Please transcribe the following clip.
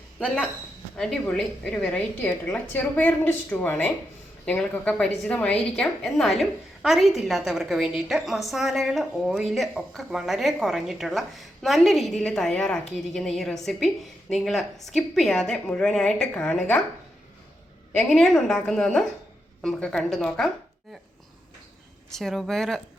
നല്ല അടിപൊളി ഒരു വെറൈറ്റി ആയിട്ടുള്ള ചെറുപയറിന്റെ സ്റ്റൂ ആണേ. നിങ്ങൾക്കൊക്കെ പരിചിതമായിരിക്കാം, എന്നാലും അറിയത്തില്ലാത്തവർക്ക് വേണ്ടിയിട്ട് മസാലകൾ, ഓയിൽ ഒക്കെ വളരെ കുറഞ്ഞിട്ടുള്ള നല്ല രീതിയിൽ തയ്യാറാക്കിയിരിക്കുന്ന ഈ റെസിപ്പി നിങ്ങൾ സ്കിപ്പ് ചെയ്യാതെ മുഴുവനായിട്ട് കാണുക. എങ്ങനെയാണ് ഉണ്ടാക്കുന്നതെന്ന് നമുക്ക് കണ്ടു നോക്കാം. ചെറുപയർ.